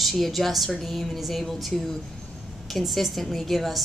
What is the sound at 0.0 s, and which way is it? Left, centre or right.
A woman's voice, centre.